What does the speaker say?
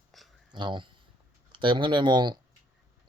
เอา เติมขึ้นไปมง